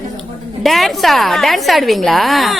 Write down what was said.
டான்ஸா? Dance ஆடுவீங்களா?